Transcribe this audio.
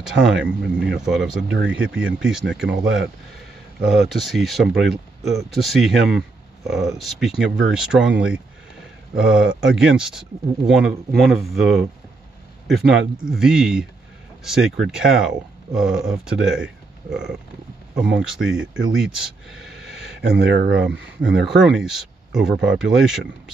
Time, and, you know, thought I was a dirty hippie and peacenik and all that, to see somebody, to see him speaking up very strongly against one of the, if not the sacred cow of today, amongst the elites and their cronies, overpopulation.